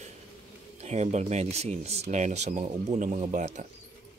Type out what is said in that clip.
Herbal medicines, lalo na sa mga ubo ng mga bata.